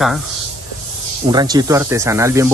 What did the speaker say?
Un ranchito artesanal bien